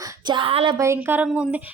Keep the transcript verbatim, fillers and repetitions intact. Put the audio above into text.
చాలా భయంకరంగా ఉంది.